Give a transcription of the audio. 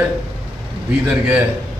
ಬೀದರ್ಗೆ.